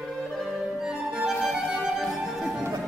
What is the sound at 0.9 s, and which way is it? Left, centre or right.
Music, centre.